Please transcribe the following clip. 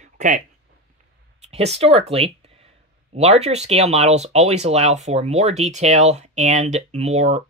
Okay. Historically, larger scale models always allow for more detail and more